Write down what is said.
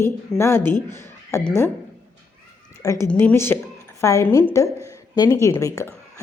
ನಾದಿ ಅದನ್ನ 5 ನಿಮಿಷ, 5 ಮಿನಿಟ್ ನೆನೆಗೆ ಇಡ್ಬೇಕು.